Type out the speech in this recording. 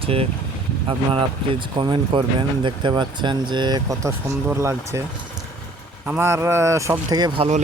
আপনারা please comment করবেন। দেখতে পাচ্ছেন যে কত সুন্দর লাগছে। আমার সব থেকে ভালো।